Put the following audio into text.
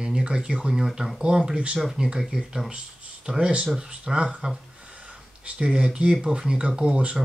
Никаких у него там комплексов, никаких там стрессов, страхов, стереотипов, никакого.